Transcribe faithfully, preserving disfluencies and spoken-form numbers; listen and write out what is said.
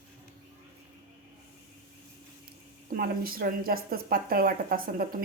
तुम्हाला मिश्रण जास्तच पातळ वाटत असेल तर तुम्ही.